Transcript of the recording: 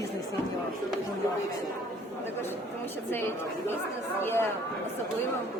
Business in your hand. Також тому, що цей бізнес є особливим.